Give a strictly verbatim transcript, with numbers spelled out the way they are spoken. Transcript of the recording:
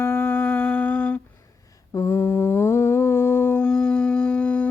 ఓం.